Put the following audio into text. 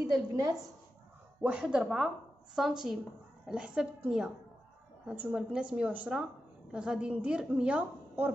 البنات واحد 4 سنتيم على حساب الثنية. هانتوما البنات 110 غادي ندير 104.